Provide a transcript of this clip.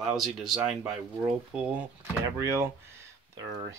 Lousy design by Whirlpool Cabrio. Their